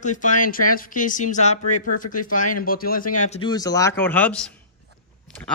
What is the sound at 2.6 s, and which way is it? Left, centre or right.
A man's voice, left.